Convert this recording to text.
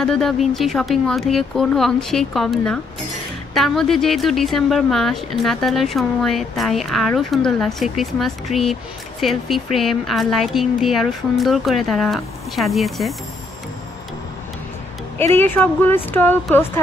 Da Vinci shopping mall থেকে কোনো অংশেই কম না। তার মধ্যে যেহেতু ডিসেম্বর মাস, নাতালের সময়, তাই আরও সুন্দর লাগছে। Christmas tree, selfie frame আর লাইটিং দিয়ে আরও সুন্দর করে তারা সাজিয়েছে। এদিকে সবগুলো স্টল ক্লোজ।